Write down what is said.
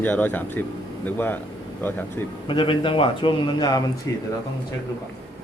ยา130นึกว่า130 มันจะเป็นจังหวะช่วงน้ำยามันฉีดแต่เราต้องเช็คดูก่อน